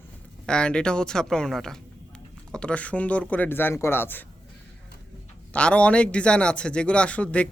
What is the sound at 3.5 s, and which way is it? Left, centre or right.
Speech, left.